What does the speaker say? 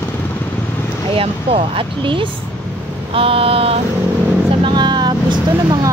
Ayan po, at least sa mga gusto ng mga